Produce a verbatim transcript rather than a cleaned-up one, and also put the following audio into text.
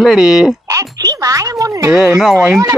இல்லடி. ஏ, சீ, வாய மூடு. ஏ, என்ன உன்?